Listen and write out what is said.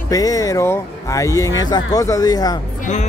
Pero ahí en esas cosas, hija.